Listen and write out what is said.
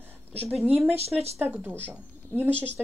Żeby nie myśleć tak dużo. Nie myśleć tak.